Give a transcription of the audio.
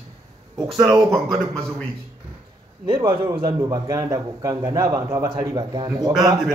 Okusalawo kwange kwadde kumaze wiiki. Naye lwaki olowooza nno Baganda bokka nga n'abantu abatali Baganda? Nkugambye.